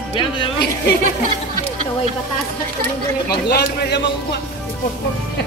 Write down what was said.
Biyan na siya, ma'am. Kaway batasan. Magwal na siya, ma'am, ugma.